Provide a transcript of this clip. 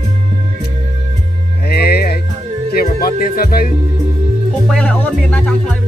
អេជាបបត់ទៀតសិនទៅ ហូបពេលហើយអូនមានណាចង់ឆ្លើយ។